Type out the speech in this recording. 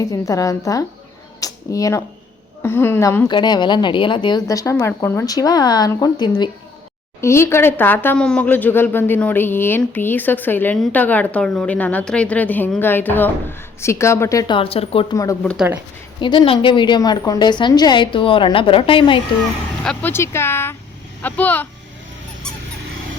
ತಿಂತಾರ ಅಂತ ಏನೋ ನಮ್ಮ ಕಡೆ ಅವೆಲ್ಲ ನಡೆಯಲ್ಲ. ದೇವ್ರ ದರ್ಶನ ಮಾಡ್ಕೊಂಡು ಬಂದು ಶಿವ ಅಂದ್ಕೊಂಡು ತಿಂದ್ವಿ. ಈ ಕಡೆ ತಾತ ಮೊಮ್ಮಗಳು ಜುಗಲ್ ಬಂದು ನೋಡಿ, ಏನು ಪೀಸಾಗಿ ಸೈಲೆಂಟಾಗಿ ಆಡ್ತಾವಳು ನೋಡಿ. ನನ್ನ ಹತ್ರ ಇದ್ದರೆ ಅದು ಹೆಂಗಾಯ್ತದೋ, ಸಿಕ್ಕಾಬಟ್ಟೆ ಟಾರ್ಚರ್ ಕೊಟ್ಟು ಮಡಗ್ಬಿಡ್ತಾಳೆ. ಇದನ್ನು ನನಗೆ ವೀಡಿಯೋ ಮಾಡಿಕೊಂಡೆ. ಸಂಜೆ ಆಯಿತು, ಅವ್ರ ಅಣ್ಣ ಬರೋ ಟೈಮ್ ಆಯಿತು. ಅಪ್ಪು ಚಿಕ್ಕ ಅಪ್ಪು.